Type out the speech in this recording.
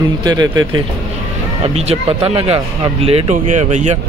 ढूंढते रहते थे। अभी जब पता लगा अब लेट हो गया है भैया।